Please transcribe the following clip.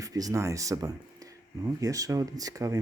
Впізнає себе. Ну, є ще один цікавий.